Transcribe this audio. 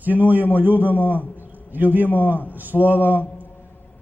Цінуємо, любимо, любімо слово.